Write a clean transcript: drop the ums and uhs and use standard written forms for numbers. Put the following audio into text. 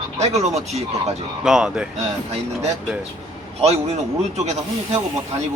백을 넘어 뒤에 것까지. 아, 네. 예, 다 있는데 네. 거의 우리는 오른쪽에서 손님 태우고 뭐 다니고.